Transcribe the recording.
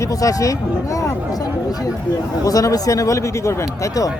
85, 95, 96 বলে বিক্রি করবেন, তাই তো?